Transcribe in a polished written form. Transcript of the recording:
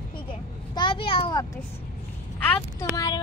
ठीक है, तो अभी आओ वापस। आप तुम्हारे।